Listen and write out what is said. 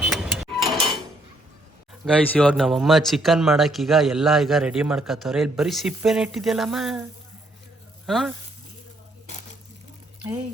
Guys, ಇವಾಗ ನಮ್ಮಮ್ಮ chicken ಮಾಡಕ್ಕೀಗ ಎಲ್ಲ ಈಗ ರೆಡಿ ಮಾಡ್ಕೊತವ್ರೆ. ಇಲ್ಲಿ ಬರೀ ಸಿಪ್ಪೆ ನೆಟ್ಟಿದ್ಯಲ್ಲಮ್ಮ. ಹಾಂ.